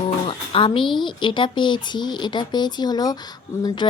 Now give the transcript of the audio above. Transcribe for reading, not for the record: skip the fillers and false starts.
আমি এটা পেয়েছি হলো।